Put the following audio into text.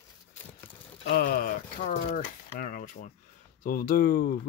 Car, I don't know which one. So we'll do,